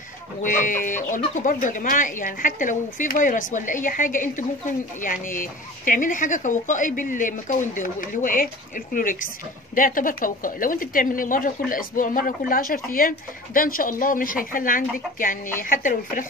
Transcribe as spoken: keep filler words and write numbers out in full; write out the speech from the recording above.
وأقول لكم برضو يا جماعة، يعني حتى لو في فيروس ولا اي حاجة، انت ممكن يعني تعملي حاجة كوقائي بالمكون ده اللي هو إيه، الكلوريكس ده يعتبر كوقائي. لو انت بتعمليه مرة كل أسبوع، مرة كل عشرة أيام، ده ان شاء الله مش هيخلي عندك يعني حتى لو الفراخ.